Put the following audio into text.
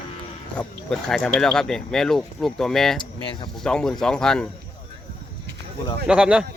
ครับเปิดขายกันไปแล้วครับนี่แม่ลูกลูกตัวแม่ แม่นครับผม 22,000 เนาะครับเนาะ